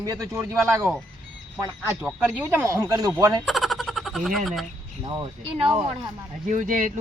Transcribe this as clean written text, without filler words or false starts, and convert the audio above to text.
બે તો ચોર જેવા લાગો, પણ આ ચોક્કર જેવું છે આમ કરીને ઉભો ને. એ છે ને નવો છે. એ નવો મોણ અમારે. હજી હું જે એટલું.